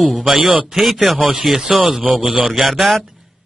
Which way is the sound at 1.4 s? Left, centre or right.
Centre.